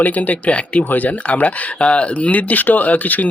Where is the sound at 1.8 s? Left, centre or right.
Left.